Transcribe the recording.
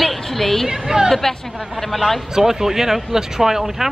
Literally the best drink I've ever had in my life. So I thought, you know, let's try it on camera.